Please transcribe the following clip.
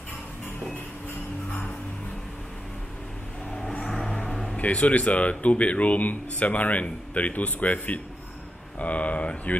Okay, so this is a 2-bedroom, 732 square feet unit.